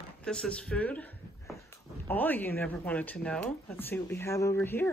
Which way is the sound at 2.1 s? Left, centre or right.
Centre.